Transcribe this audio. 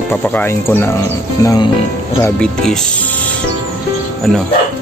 Papakain ko ng rabbit is ano,